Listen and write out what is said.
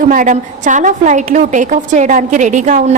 Madam, చాలా ఫ్లైట్లు takeoff చేయడానికి రెడీగా ఉన్నాయి.